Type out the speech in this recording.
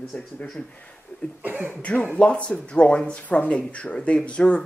This exhibition drew lots of drawings from nature. They observed.